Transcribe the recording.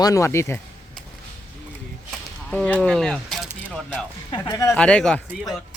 หมอนวดดีแท้ เออ สีรถแล้ว อะไรก่อน สีรถ